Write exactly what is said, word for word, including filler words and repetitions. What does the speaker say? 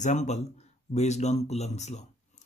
Example based on Coulomb's law.